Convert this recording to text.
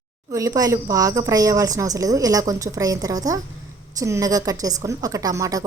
ఉల్లిపాయలు బాగా ఫ్రై అవ్వాల్సిన అవసరం లేదు. ఇలా కొంచెం ఫ్రై అయిన తర్వాత చిన్నగా కట్ చేసుకుని ఒక టమాటా.